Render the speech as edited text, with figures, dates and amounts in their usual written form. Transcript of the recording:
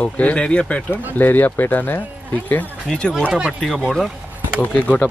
Okay. लहरिया pattern. लहरिया pattern है, ठीक है। नीचे गोटा पट्टी का बॉर्डर। ओके, गोटा।